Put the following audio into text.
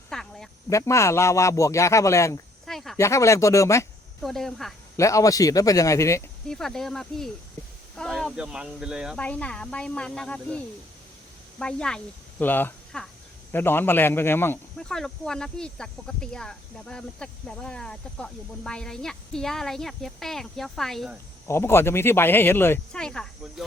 ต่างเลยอะ แมกมาลาวาบวกยาฆ่าแมลง ใช่ค่ะ ยาฆ่าแมลงตัวเดิมไหม ตัวเดิมค่ะ แล้วเอามาฉีดแล้วเป็นยังไงทีนี้ ดีกว่าเดิมอะพี่ ก็ ใบมันจะมันไปเลยครับ ใบหนาใบมันนะคะพี่ ใบใหญ่ เหรอ ค่ะ แล้วหนอนแมลงเป็นไงมั่ง ไม่ค่อยรบกวนนะพี่จากปกติอะแบบว่ามันจะแบบว่าจะเกาะอยู่บนใบอะไรเงี้ยเพลี้ยอะไรเงี้ยเพลี้ยแป้งเพลี้ยไฟ อ๋อเมื่อก่อนจะมีที่ใบให้เห็นเลย ใช่ค่ะ บนย